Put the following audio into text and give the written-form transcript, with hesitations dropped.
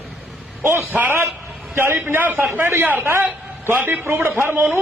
اوہ سارا 40، 50، 60، 65 ہزار دا ہے۔ تہاڈی اپرووڈ فرم اوہنوں۔